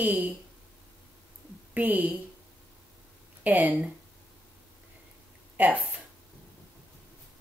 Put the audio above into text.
E B N F.